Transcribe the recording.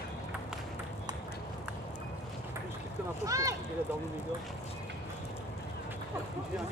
Скидка на то, что я давно не играл.